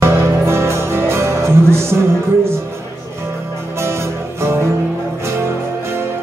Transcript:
People say I'm crazy.